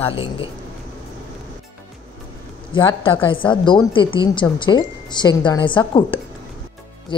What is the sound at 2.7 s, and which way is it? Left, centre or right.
A woman's voice, left.